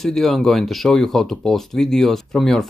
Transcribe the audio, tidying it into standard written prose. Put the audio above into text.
Video I'm going to show you how to post videos from your